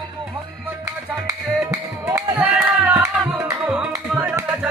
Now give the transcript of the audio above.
محمد دا چھڈ دے توں۔ لینا نام محمد دا۔